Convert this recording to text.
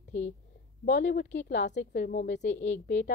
थी। बॉलीवुड की क्लासिक फिल्मों में से एक बेटा।